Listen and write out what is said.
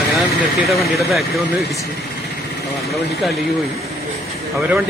അങ്ങനെ നിർത്തിയിട്ട് വണ്ടിയുടെ ബാക്കിൽ വന്ന് ഇടിച്ച്. അപ്പോൾ നമ്മുടെ വണ്ടി കാലിലേക്ക് പോയി. അവരെ വണ്ടി.